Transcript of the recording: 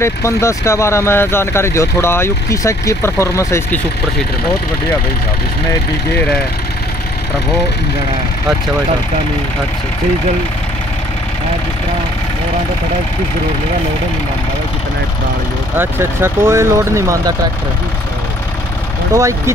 5310 के बारे में जानकारी दो थोड़ा, यू किसा की परफॉर्मेंस है इसकी सुपर सीडर में? बहुत बढ़िया भाई साहब, इसमें भी गेयर है, टर्बो इंजन है। अच्छा भाई साहब। नहीं। अच्छा। डीजल है, जिस तरह और तो थोड़ा इसकी जरूरत नहीं है, लोड नहीं मानता भाई कितना डाल। अच्छा, कोई लोड नहीं मानता ट्रैक्टर। तो भाई।